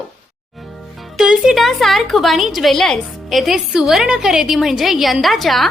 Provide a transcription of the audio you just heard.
Tulsidas R खुबाणी jewellers येथे सुवर्ण खरेदी म्हणजे यंदाच्या.